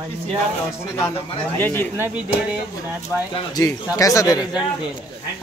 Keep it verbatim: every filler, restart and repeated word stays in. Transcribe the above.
मंजा जितना भी दे रहे हैं जुनैद भाई, जी, कैसा दे रहे हैं? रिजल्ट दे रहे हैं।